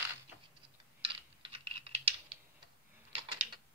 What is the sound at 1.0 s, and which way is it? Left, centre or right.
Typing, centre.